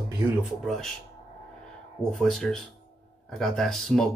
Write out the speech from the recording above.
Beautiful brush. Wolf Whiskers. I got that smoke.